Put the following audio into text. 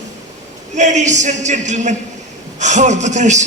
Ladies and gentlemen, our brothers.